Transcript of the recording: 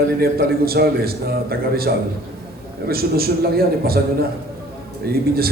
Ni Neptali Gonzales na taga Rizal, resolusyon lang yan, ipasa nyo na. Ibig niya.